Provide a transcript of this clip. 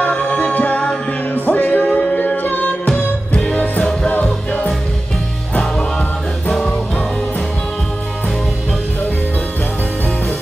Up the John B. Hoist up the John B. Feel so broke up, I wanna go home. Hoist up the John B.